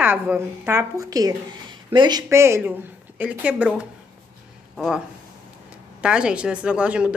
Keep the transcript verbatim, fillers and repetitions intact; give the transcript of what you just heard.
Tá? Por quê? Meu espelho, ele quebrou. Ó. Tá, gente? Nesse negócio de mudança.